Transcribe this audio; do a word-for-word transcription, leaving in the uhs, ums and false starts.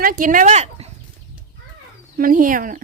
มากินไหมวะ มันเหี่ยวน่ะ